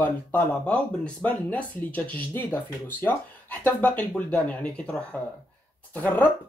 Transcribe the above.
للطلبة وبالنسبة للناس اللي جات جديدة في روسيا، حتى في باقي البلدان، يعني كي تروح تتغرب.